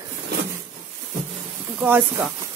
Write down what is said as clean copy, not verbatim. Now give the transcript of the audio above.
Gauge का।